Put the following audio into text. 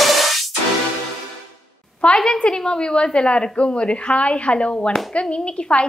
Five gen cinema viewers எல்லாருக்கும் ஒரு hi, hello, வணக்கம். இன்னைக்கு ஃபைவ்